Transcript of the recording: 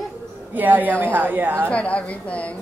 Yeah, we have, yeah. We tried everything.